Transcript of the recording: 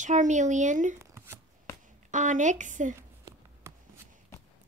Charmeleon, Onix.